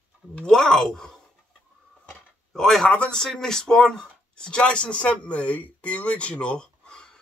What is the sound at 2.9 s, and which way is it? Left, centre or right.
Speech, left.